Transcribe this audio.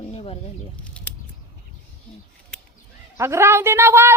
निभार झाली. अगं राहू दे ना.